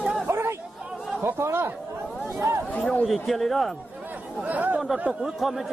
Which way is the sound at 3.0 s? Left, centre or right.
Centre.